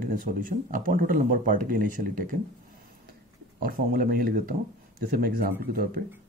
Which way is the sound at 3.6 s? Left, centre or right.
Right.